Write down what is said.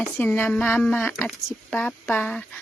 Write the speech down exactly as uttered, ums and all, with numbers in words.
Sina Mama at si Papa.